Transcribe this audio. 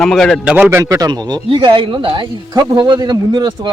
ನಮಗೆ double benefit ಅನ್ಬೋದು. ಈಗ ಇನ್ನೊಂದ, ಈಗ ಕಬ್ಬು ಹೋಗೋದಿಲ್ಲ ಮುಂದಿನ ವರ್ಷ.